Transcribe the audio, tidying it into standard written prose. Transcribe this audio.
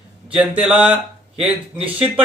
जनतेला हे निश्चितपणे.